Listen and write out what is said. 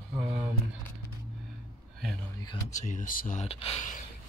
You know, you can't see this side.